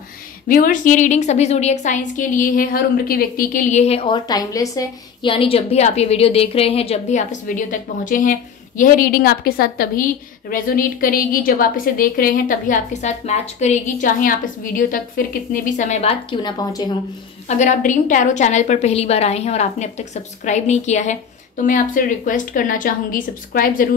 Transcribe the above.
Viewers, ये reading सभी zodiac science के लिए है, हर उम्र के व्यक्ति के लिए है और टाइमलेस है, यानी जब भी आप ये वीडियो देख रहे हैं, जब भी आप इस वीडियो तक पहुंचे हैं, यह रीडिंग आपके साथ तभी रेजोनेट करेगी जब आप इसे देख रहे हैं, तभी आपके साथ मैच करेगी, चाहे आप इस वीडियो तक फिर कितने भी समय बाद क्यों ना पहुंचे हों। अगर आप dream tarot channel पर पहली बार आए हैं और आपने अब तक सब्सक्राइब नहीं किया है तो मैं आपसे रिक्वेस्ट करना चाहूँगी, सब्सक्राइब ज़रूर।